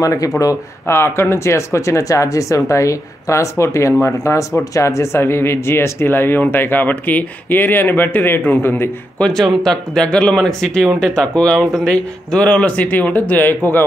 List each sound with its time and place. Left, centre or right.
0.0 s speech: left
0.8 s speech: left
9.3 s speech: centre; by 13.8 s left